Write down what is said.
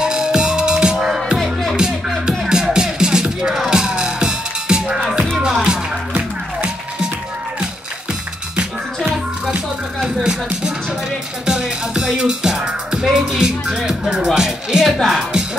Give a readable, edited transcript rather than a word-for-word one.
Спасибо! Спасибо! И сейчас Гастон показывает на двух человек, которые остаются. Третий уже выбывает. И это...